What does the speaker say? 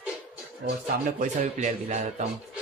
और सामने कोई सा भी प्लेयर दिला देता हूँ।